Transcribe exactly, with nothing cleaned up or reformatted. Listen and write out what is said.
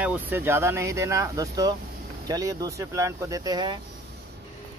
उससे ज़्यादा नहीं देना दोस्तों। चलिए दूसरे प्लांट को देते हैं।